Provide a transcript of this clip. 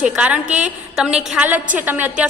છે, કારણ કે તમને ખ્યાલ જ છે, તમે અત્યાર